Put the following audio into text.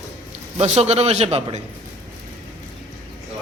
200 ગરમ હશે પાપડી.